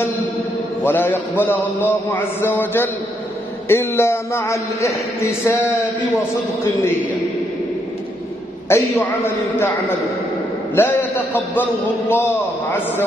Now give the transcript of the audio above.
ولا يقبلها الله عز وجل إلا مع الاحتساب وصدق النية. أي عمل تعمله لا يتقبله الله عز.